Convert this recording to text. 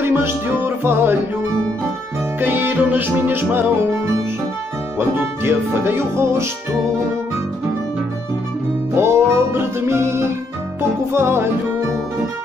Lágrimas de orvalho caíram nas minhas mãos quando te afaguei o rosto. Pobre de mim, pouco valho.